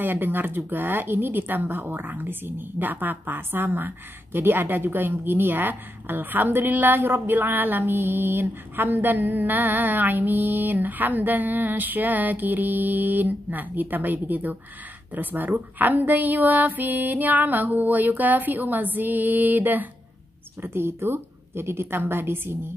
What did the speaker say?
Saya dengar juga ini ditambah orang di sini, tidak apa-apa, sama. Jadi ada juga yang begini ya, Alhamdulillahirabbil alamin, hamdan na'imin, hamdan syakirin. Nah, ditambahi begitu. Terus baru hamdan yuwafi ni'amahu wa yukafi'u mazidah. Seperti itu. Jadi ditambah di sini.